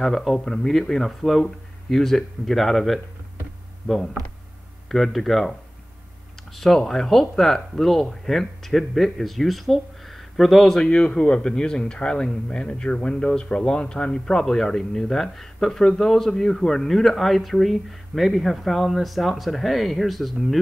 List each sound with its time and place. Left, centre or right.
0.0 s speech: centre
3.8 s speech: centre
10.8 s speech: centre